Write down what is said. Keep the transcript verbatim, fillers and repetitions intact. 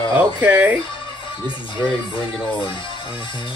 Okay. This is very bring it on. Mm-hmm.